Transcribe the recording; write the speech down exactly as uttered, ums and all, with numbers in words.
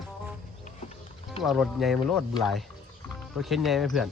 ว่ารถใหญ่มันรถหลาย รถเข็นใหญ่ไหมเพื่อน